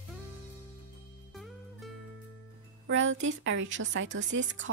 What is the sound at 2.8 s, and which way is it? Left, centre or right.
A woman's voice, right.